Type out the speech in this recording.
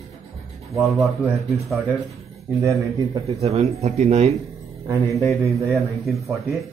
World War II has been started in the year 1937-39 and ended in the year 1940.